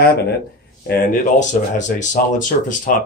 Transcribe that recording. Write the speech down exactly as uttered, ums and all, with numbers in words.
Cabinet, and it also has a solid surface top.